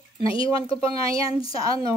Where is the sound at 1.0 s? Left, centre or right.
Centre.